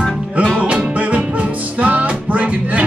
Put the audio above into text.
Oh, baby, please stop breaking down.